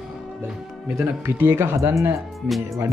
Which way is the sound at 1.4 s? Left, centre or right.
Right.